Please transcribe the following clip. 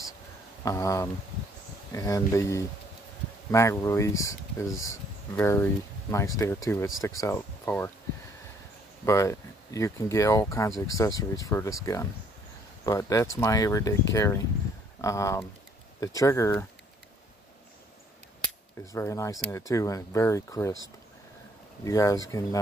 And the mag release is very nice there too. It sticks out far. But you can get all kinds of accessories for this gun. But that's my everyday carry. The trigger is very nice in it too, and very crisp. You guys can